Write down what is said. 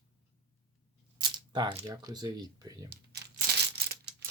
Так, дякую за відповіді.